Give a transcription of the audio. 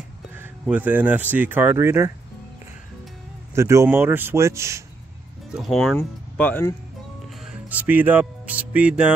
with the NFC card reader, the dual motor switch, the horn button, speed up, speed down.